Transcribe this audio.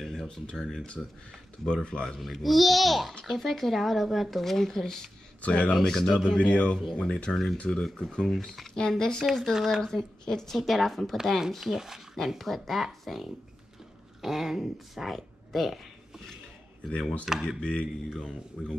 And it helps them turn into butterflies when they go. Yeah. If I could, I would open up the lid and put a. So you're gonna make another video when they turn into the cocoons. And this is the little thing. You have to take that off and put that in here. Then put that thing inside there. And then once they get big, we're gonna.